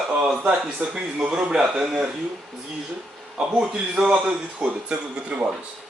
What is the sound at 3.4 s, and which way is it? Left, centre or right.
A man's voice, right.